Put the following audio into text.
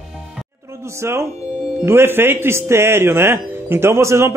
Introdução do efeito estéreo, né? Então vocês vão